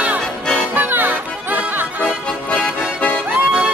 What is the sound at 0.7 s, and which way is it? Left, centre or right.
Music, right.